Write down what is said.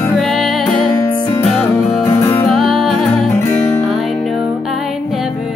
Regrets, no, but I know I never.